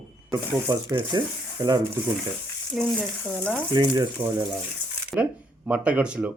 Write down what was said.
ఉప్పు పసుపు వేసి ఇలా రుద్దుకుంటే క్లీన్ చేసుకోవాలా? క్లీన్ చేసుకోవాలి. ఇలా అంటే మట్ట గడుసులు.